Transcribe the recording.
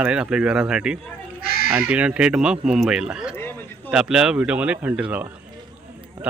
आहेत आपल्या विहारासाठी आणि तिकडे थेट मग मुंबईला. तर आपल्या व्हिडिओमध्ये कंटिन्यू राहा. आता.